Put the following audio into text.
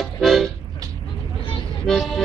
(no speech)